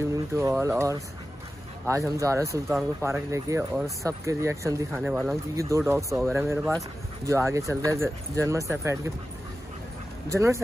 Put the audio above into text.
Evening to all. और आज हम जा रहे हैं सुल्तान को पार्क लेके और सबके रिएक्शन दिखाने वाला हूँ, क्योंकि दो डॉग्स वगैरह मेरे पास जो आगे चल रहे हैं जर्मन शेफर्ड के। जर्मन।